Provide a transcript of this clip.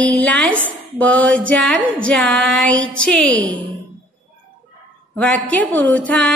કૈલાસ બજાર જાય છે. વાક્ય પૂરું થાય.